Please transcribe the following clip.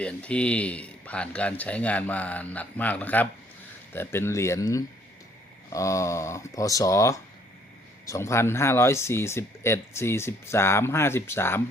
เหรียญที่ผ่านการใช้งานมาหนักมากนะครับ แต่เป็นเหรียญพศ 2541 43 53